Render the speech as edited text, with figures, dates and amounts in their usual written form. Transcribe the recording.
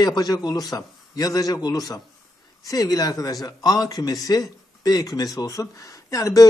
Yapacak olursam, yazacak olursam sevgili arkadaşlar, A kümesi B kümesi olsun. Yani böyle.